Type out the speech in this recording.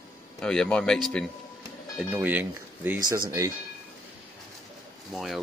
Oh yeah, my mate's been annoying these, hasn't he? My old